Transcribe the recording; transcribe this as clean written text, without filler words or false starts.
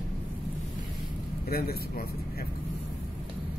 Render 15 F.